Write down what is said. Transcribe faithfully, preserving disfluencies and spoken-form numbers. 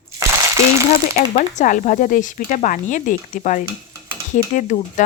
এইভাবে একবার চাল ভাজা রেসিপিটা বানিয়ে দেখতে পারেন, খেতে দুর্দান্ত।